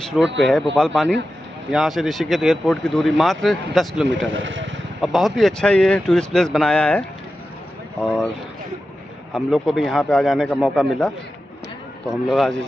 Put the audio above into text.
Road पे है भोपाल पानी। यहाँ से ऋषिकेश एयरपोर्ट की दूरी मात्र 10 किलोमीटर है और बहुत ही अच्छा ये टूरिस्ट प्लेस बनाया है। और हम लोग को भी यहाँ पे आ जाने का मौका मिला, तो हम लोग आज।